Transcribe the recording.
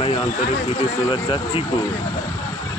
আন্তরিক প্রীতি শুভেচ্ছা, চিকু।